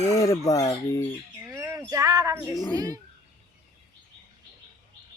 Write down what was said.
এর বাবি। যা আরাম দিছি।